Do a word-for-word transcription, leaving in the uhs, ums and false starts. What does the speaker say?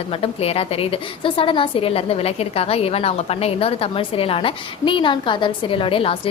மட்டும் கிளியராக தெரியுது. ஸோ சடனாக சீரியல்ல இருந்து விலகியிருக்காங்க. ஈவன் அவங்க பண்ண இன்னொரு தமிழ் சீரியலான நீ நான் காதல் சீரியலோடைய லாஸ்ட்.